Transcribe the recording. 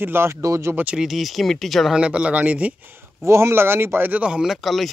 Last dose जो बच रही थी इसकी मिट्टी चढ़ाने पर लगानी थी, वो हम लगा नहीं पाए थे, तो हमने कल।